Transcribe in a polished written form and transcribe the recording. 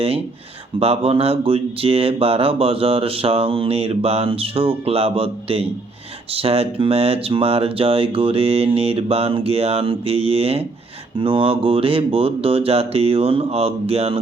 Bhabona gujje 12 bojor song nirban suk labottei. Sej mej mar joy guri nirban gyan peye, nuo guri Buddho jatiyun ogyan.